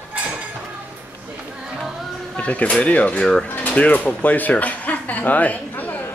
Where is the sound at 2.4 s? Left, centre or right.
Centre.